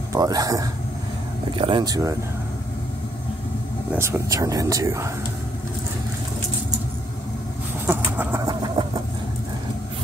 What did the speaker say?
But I got into it, and that's what it turned into.